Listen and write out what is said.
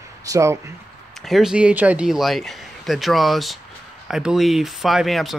So here's the HID light that draws, I believe, 5 amps.